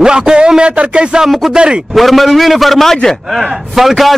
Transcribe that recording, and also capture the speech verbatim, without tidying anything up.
Wax ku uumeed arkaysaa muku dari. War madawiine Farmaajo falkaas.